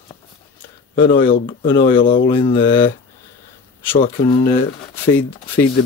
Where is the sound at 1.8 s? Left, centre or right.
Left.